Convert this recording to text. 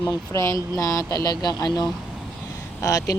Mong friend na talagang ano,